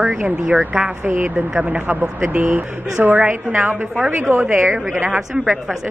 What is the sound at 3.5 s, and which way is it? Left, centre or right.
Speech, right.